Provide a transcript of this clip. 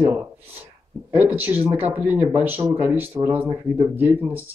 Это через накопление большого количества разных видов деятельности.